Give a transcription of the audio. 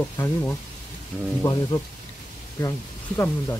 곱창이 뭐 입안에서 그냥 휘감는다.